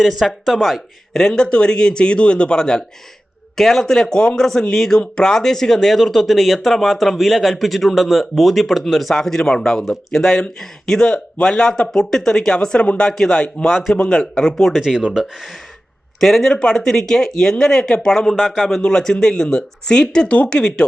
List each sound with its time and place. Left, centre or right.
0.0 s speech: centre
1.1 s speech: centre
11.9 s speech: centre
13.7 s speech: centre
13.9 s speech: centre
14.5 s speech: centre
14.8 s speech: centre
16.2 s speech: centre
18.3 s speech: centre
18.8 s speech: centre